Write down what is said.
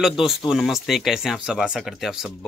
Hello दोस्तों, नमस्ते। कैसे हैं आप सब? आशा करते हैं आप सब।